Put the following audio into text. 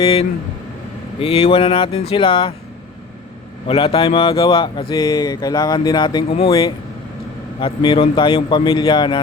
Iiwan na natin sila. Wala tayong magagawa kasi kailangan din nating umuwi at meron tayong pamilya na.